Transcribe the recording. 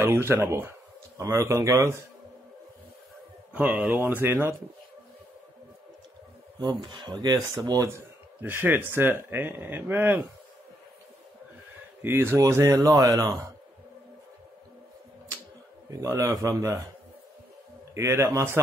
Who you talking about? American girls? Huh, I don't want to say nothing. Oh, I guess about the shit, say, hey, man. These hoes ain't loyal now. You gotta learn from that. You hear that, my son?